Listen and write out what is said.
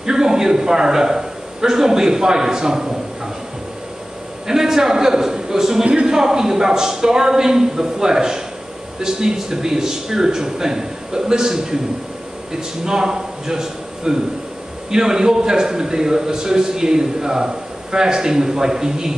You're going to get them fired up. There's going to be a fight at some point in time. And that's how it goes. So when you're talking about starving the flesh, this needs to be a spiritual thing. But listen to me. It's not just food. You know, in the Old Testament, they associated fasting with like the